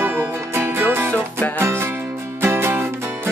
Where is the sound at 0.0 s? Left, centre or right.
Right.